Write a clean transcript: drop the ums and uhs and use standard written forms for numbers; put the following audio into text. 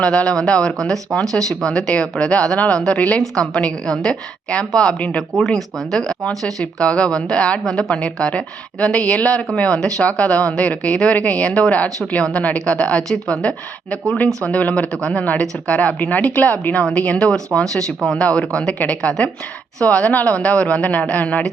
அதால் வந்து அவருக்கு வந்து ஸ்பான்சர்ஷிப் வந்து தேவைப்படுது. அதனால் வந்து ரிலையன்ஸ் கம்பெனி வந்து கேம்பா அப்படின்ற கூல்ட்ரிங்க்ஸ்க்கு வந்து ஸ்பான்சர்ஷிப்காக வந்து ஆட் வந்து பண்ணியிருக்காரு. இது வந்து எல்லாருக்குமே வந்து ஷாக்காக தான் வந்து இருக்குது. இது வரைக்கும் எந்த ஒரு ஆட் ஷூட்லேயும் வந்து நடிக்காத அஜித் வந்து இந்த கூல்ட்ரிங்க்ஸ் வந்து விளம்பரத்துக்கு வந்து நடிச்சிருக்காரு. அப்படி நடிக்கல அப்படின்னா வந்து எந்த ஒரு ஸ்பான்சர்ஷிப்பும் வந்து அவருக்கு வந்து கிடைக்காது. ஸோ அதனால் வந்து அவர் வந்து.